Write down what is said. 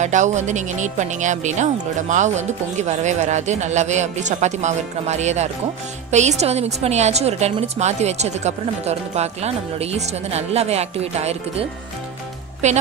Tau வந்து நீங்கள் NEET பண்ணீங்க அப்படின்னா உங்களோட மாவு வந்து பொங்கி வரவே வராது. நல்லாவே அப்படி சப்பாத்தி மாவு இருக்கிற மாதிரியே தான் இருக்கும். இப்போ ஈஸ்ட்டை வந்து மிக்ஸ் பண்ணியாச்சு. ஒரு 10 மினிட்ஸ் மாற்றி வச்சதுக்கப்புறம் நம்ம திறந்து பார்க்கலாம். நம்மளோட ஈஸ்ட் வந்து நல்லாவே ஆக்டிவேட் ஆயிருக்குது. இப்போ என்ன